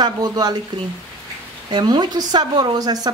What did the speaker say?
Sabor do alecrim. É muito saboroso essa